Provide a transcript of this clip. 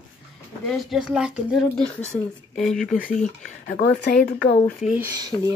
There's just like a little differences, as you can see. I go save the goldfish, and then.